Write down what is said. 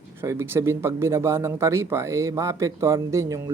So ibig sabihin, pag binaba ng taripa, eh maapektuhan din yung